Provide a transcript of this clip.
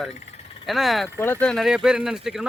பாருங்க. ஏன்னா குளத்தை நிறைய பேர் என்ன நினச்சிக்கிறோம்னா.